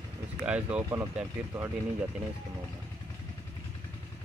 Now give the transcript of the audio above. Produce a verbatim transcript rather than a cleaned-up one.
इसके eyes open होते हैं, फिर तो हड्डी नहीं जाती ना इसके मुंह में।